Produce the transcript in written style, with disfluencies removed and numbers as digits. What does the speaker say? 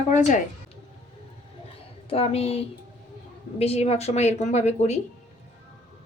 করা যায়। তো আমি বেশিরভাগ সময় এরকমভাবে করি।